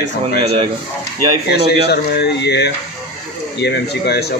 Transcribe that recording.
समझ में आ जाएगा। ये आईफोन हो गया। सर, मैं ये है, ये MMC का ऐसा।